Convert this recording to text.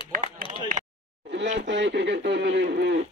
జిల్లా స్థాయి cricket tournament ను.